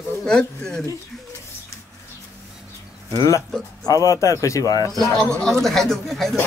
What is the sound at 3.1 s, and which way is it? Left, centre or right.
Speech, left.